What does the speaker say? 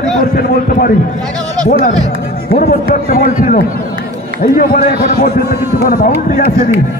করছেন বলতে পারি। বোলার পূর্বত্ব বল ছিল এই ওভারে, এখন পর্যন্ত কিন্তু কোনো বাউন্ডারি আসেনি।